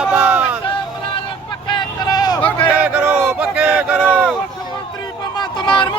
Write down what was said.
ملازم پکے کرو۔ پکے کرو، پکے کرو۔ مکھ منتری بھگونت مان۔